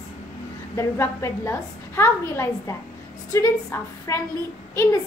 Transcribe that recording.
The drug peddlers have realized that students are friendly, innocent.